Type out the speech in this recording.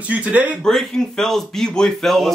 To you today, breaking fails, b-boy fails.